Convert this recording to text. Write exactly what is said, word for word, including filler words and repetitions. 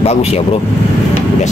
Bagus ya bro. Udah.